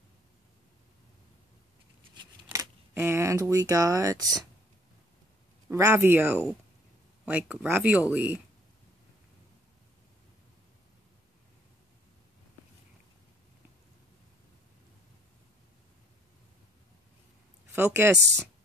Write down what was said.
And we got Ravio, like ravioli. Focus.